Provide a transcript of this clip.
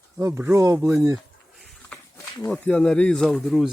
Оброблені. От я нарізав, друзі.